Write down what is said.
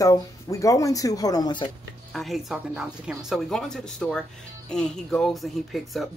So we go into, hold on one second. I hate talking down to the camera. So we go into the store and he goes and he picks up.